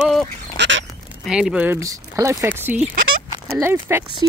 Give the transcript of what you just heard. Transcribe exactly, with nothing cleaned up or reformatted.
Oh, handy boobs. Hello, Fexy. Hello, Fexy.